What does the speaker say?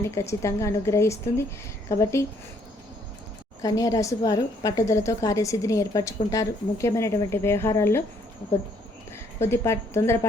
ఖచ్చితంగా అనుగ్రహిస్తుంది. కాబట్టి కన్యారాశి వారు పట్టుదలతో కార్యసిద్ధిని ఏర్పరచుకుంటారు. ముఖ్యమైనటువంటి వ్యవహారాల్లో కొద్దిపాటి తొందరపాటు.